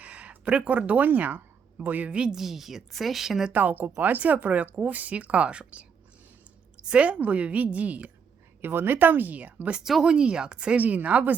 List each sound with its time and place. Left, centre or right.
0.0 s speech: right
2.0 s speech: centre
2.3 s a woman's voice: centre
3.5 s speech: right
6.8 s speech: centre
8.6 s speech: right
9.8 s speech: centre
10.8 s speech: right